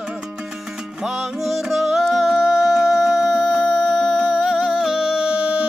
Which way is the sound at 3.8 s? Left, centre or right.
Centre.